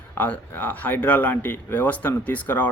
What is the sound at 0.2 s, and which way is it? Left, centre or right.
Speech, left.